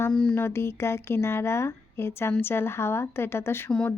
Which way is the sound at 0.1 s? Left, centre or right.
Centre.